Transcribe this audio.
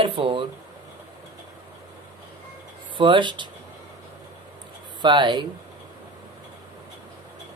Therefore, first 5.